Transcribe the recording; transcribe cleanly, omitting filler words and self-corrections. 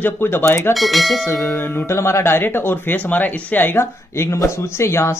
जब कोई दबाएगा तो ऐसे न्यूट्रल हमारा डायरेक्ट और फेस हमारा इससे आएगा 1 नंबर स्विच से, यहाँ।